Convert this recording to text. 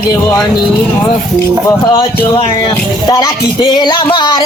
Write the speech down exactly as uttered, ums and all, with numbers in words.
આગેવાની ખૂબ હચવાયા તારા કીધેલા મારે.